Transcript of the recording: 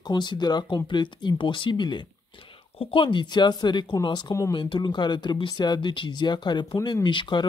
Considera complet imposibile, cu condiția să recunoască momentul în care trebuie să ia decizia care pune în mișcare.